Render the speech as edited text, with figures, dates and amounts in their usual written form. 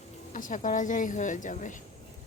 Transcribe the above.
আশা করা যায় হয়ে যাবে।